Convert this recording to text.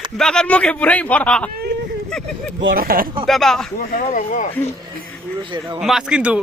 দাদার মুখে পুরাই ভরা। দাদা মাছ কিন্তু।